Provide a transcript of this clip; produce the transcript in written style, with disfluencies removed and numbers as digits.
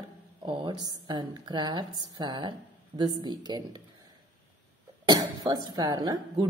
Arts and Crafts Fair this weekend. First ஃபேர்னா good.